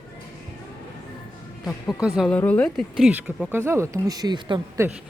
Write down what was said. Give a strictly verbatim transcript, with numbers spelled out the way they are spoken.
Так, показала ролети, трішки показала, тому що їх там теж.